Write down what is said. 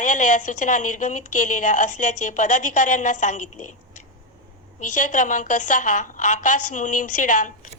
कार्यालयात सूचना निर्गमित केलेल्या असल्याचे पदाधिकाऱ्यांना सांगितले. विषय क्रमांक 6, आकाश मुनीम सिडाम.